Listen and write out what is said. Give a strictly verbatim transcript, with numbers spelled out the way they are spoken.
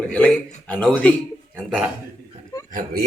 ఎలాగే ఆ నవ్వుది ఎంత.